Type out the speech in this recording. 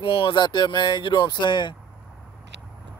Ones out there, man. You know what I'm saying?